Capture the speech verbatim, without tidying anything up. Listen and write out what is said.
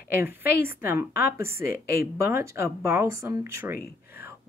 And faced them opposite a bunch of balsam tree.